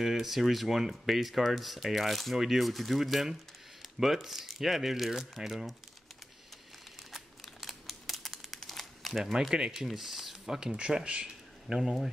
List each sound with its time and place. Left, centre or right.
0.0 s speech: centre
7.4 s crumpling: centre
9.2 s speech: centre
11.7 s speech: centre